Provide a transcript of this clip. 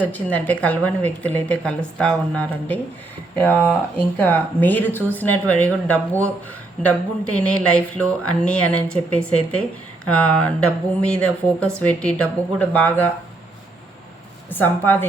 వచ్చిందంటే కలవని వ్యక్తులు అయితే కలుస్తూ ఉన్నారండి. ఇంకా మీరు చూసినటువంటి డబ్బు ఉంటేనే లైఫ్లో అన్నీ అని చెప్పేసి అయితే డబ్బు మీద ఫోకస్ పెట్టి డబ్బు కూడా బాగా.